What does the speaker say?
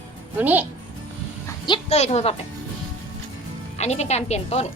ดูนี่ ยึดเลยโทรศัพท์ อันนี้เป็นการเปลี่ยนต้น